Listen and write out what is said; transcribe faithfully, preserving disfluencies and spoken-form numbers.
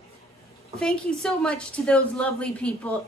Thank you so much to those lovely people.